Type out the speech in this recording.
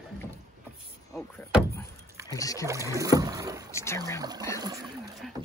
Oh crap. Hey, just get right here. Just turn around.